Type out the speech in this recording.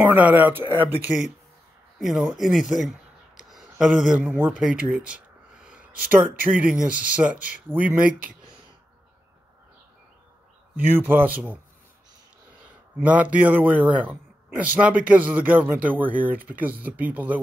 We're not out to abdicate, anything other than we're patriots. Start treating us as such. We make you possible. Not the other way around. It's not because of the government that we're here. It's because of the people that